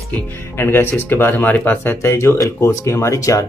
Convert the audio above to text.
की। And guys इसके बाद हमारे पास आता है जो एल्कोज की हमारी चार।